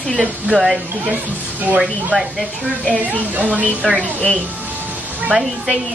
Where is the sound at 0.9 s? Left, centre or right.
Right.